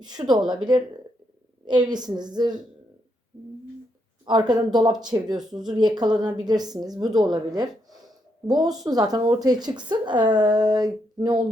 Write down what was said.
Şu da olabilir. Evlisinizdir. Arkadan dolap çeviriyorsunuzdur. Yakalanabilirsiniz. Bu da olabilir. Bu olsun zaten, ortaya çıksın. Ne